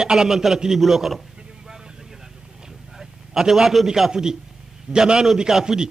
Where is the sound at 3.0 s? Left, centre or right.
Centre.